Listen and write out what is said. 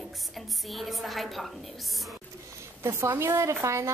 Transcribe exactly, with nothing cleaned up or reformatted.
And C is the hypotenuse. The formula to find the